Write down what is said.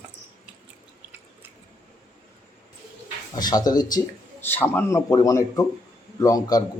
আর সাথে দিচ্ছি সামান্য পরিমাণে একটু লঙ্কার গুঁড়ো।